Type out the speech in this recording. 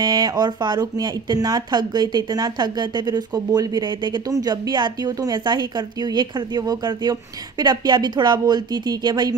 और फारूक मियाँ इतना थक गए थे, इतना थक गए थे। फिर उसको बोल भी रहे थे कि तुम जब भी आती हो तुम ऐसा ही करती हो, ये करती हो, वो करती हो। फिर अपिया भी थोड़ा बोलती थी कि भाई।